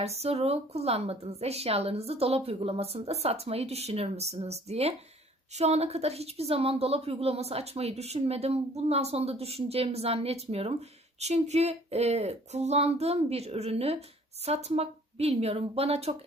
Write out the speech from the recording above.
Soru: kullanmadığınız eşyalarınızı dolap uygulamasında satmayı düşünür müsünüz diye. Şu ana kadar hiçbir zaman dolap uygulaması açmayı düşünmedim. Bundan sonra da düşüneceğimi zannetmiyorum. Çünkü kullandığım bir ürünü satmak bilmiyorum, bana çok